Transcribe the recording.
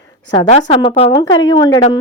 సదా సమభావం కలిగి ఉండడం.